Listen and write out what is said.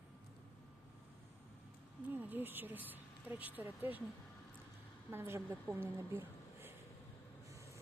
Ну, надіюсь, через 3-4 тижні в мене вже буде повний набір.